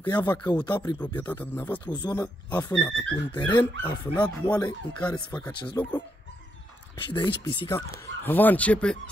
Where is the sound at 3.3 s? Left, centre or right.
Left.